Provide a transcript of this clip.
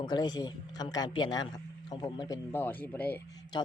ผมก็เลยสิทำการเปลี่ยนน้ำครับ ของผมมันเป็นบ่อที่บ่ได้เจาะ